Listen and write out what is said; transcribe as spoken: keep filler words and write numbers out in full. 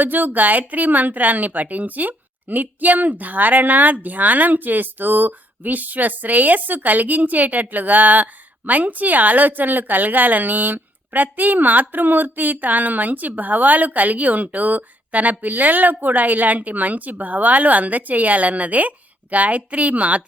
రోజు గాయత్రి మంత్రాన్ని పఠించి నిత్యం ధారణ ధ్యానం చేస్తూ విశ్వ శ్రేయస్సు కలిగించేటట్లుగా మంచి ఆలోచనలు కలగాలని ప్రతి మాతృమూర్తి తాను మంచి భావాలు కలిగి ఉంటూ తన పిల్లల్లో కూడా ఇలాంటి మంచి భావాలు అందచేయాలన్నదే గాయత్రి మాతృ.